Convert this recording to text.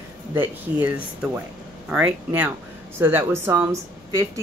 that he is the way. All right, now, so that was Psalms 50.